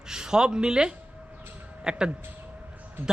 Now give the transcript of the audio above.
সব মিলে একটা।